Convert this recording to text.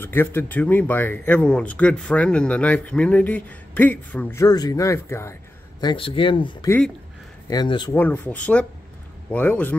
Gifted to me by everyone's good friend in the knife community, Pete from Jersey Knife Guy. Thanks again, Pete, and this wonderful slip. Well, it was